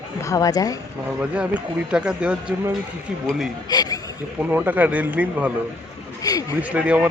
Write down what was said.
ভাবা যায়? ভাবা যায়, আমি 20 টাকা দেওয়ার জন্য আমি কি কি বলি, যে 15 টাকা রেল নিন ভালো, বিসলেরি আমার।